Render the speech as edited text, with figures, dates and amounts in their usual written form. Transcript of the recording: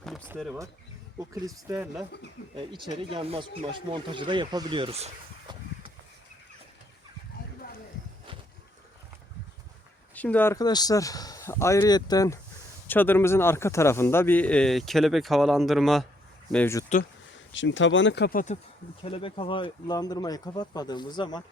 Klipsleri var. Bu klipslerle içeri yanmaz kumaş montajı da yapabiliyoruz. Şimdi arkadaşlar ayrıyetten çadırımızın arka tarafında bir kelebek havalandırma mevcuttu. Şimdi tabanı kapatıp kelebek havalandırmayı kapatmadığımız zaman